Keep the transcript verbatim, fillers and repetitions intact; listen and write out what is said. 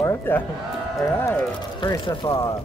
Four of them. All right. First of all,